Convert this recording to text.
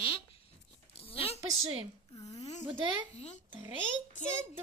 Так, пиши. Буде 32.